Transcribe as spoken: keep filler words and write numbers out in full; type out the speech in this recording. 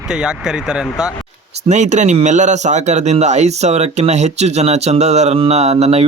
ಯಾಕೆ ಕರೀತಾರೆ ಅಂತ. ಸ್ನೇಹಿತರೆ, ನಿಮ್ಮೆಲ್ಲರ ಸಹಕಾರದಿಂದ ಐದು ಸಾವಿರಕ್ಕಿಂತ ಹೆಚ್ಚು ಜನ ಚಂದಾದಾರರನ್ನ ನನ್ನ.